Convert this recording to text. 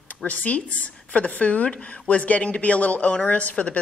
Receipts for the food was getting to be a little onerous for the